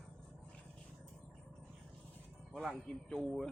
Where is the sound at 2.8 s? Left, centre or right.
Centre.